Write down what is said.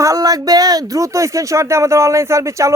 ভালো লাগবে দ্রুত স্ক্রিনশট দিয়ে আমাদের অনলাইন সার্ভিস চালু।